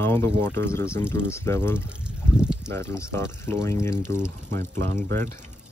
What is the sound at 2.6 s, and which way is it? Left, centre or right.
Speech, centre.